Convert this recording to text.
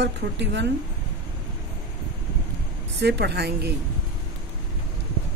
41 से पढ़ाएंगे।